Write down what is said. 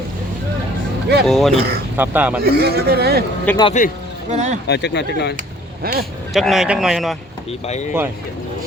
โอ้อันนี้ทับตามัน จักหน่อยพี่ เออจักหน่อยจักหน่อย จักหน่อยจักหน่อยกันวะ ตีใบ ค่อย